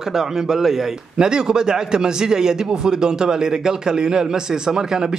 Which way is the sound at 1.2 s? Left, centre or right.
Centre.